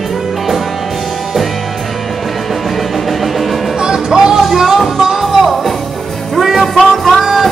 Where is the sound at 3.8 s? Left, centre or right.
Right.